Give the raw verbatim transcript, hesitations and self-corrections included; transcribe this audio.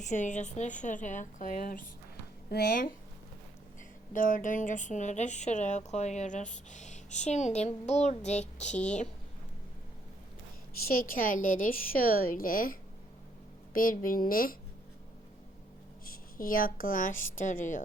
Üçüncüsünü şuraya koyuyoruz. Ve dördüncüsünü de şuraya koyuyoruz. Şimdi buradaki şekerleri şöyle birbirine yaklaştırıyoruz.